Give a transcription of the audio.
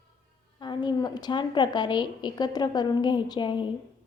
आणि मग छान प्रकारे एकत्र करून घ्यायचे आहे.